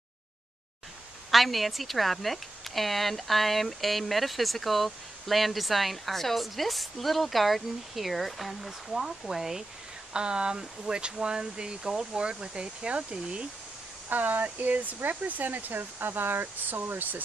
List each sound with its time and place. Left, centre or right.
1.3 s a woman's voice: centre
10.1 s speech: right
14.0 s speech: right